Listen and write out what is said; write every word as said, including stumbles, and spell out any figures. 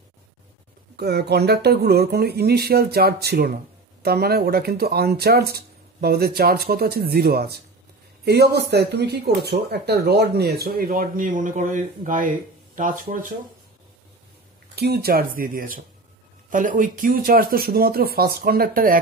কন্ডাক্টরগুলোর কোনো initial charge ছিল না, তার মানে ওরা কিন্তু আনচার্জড বা ওদের চার্জ কত আছে? জিরো আছে। এই অবস্থায় তুমি কি করেছো? একটা রড নিয়েছো, এই রড নিয়ে মনে করো এর গায়ে টাচ করেছো, কিউ চার্জ দিয়ে দিয়েছো। তাহলে ওই কিউ চার্জ তো শুধুমাত্র ফার্স্ট কন্ডাক্টর।